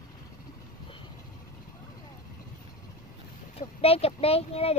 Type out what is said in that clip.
Chụp đi, như đây.